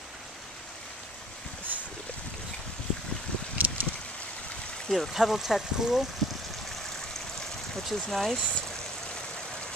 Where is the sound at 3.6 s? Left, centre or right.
Right.